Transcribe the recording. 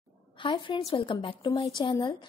Hi friends, welcome back to my channel.